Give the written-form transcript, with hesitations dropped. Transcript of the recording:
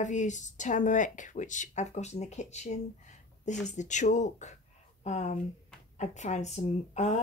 I've used turmeric, which I've got in the kitchen. This is the chalk. I've found some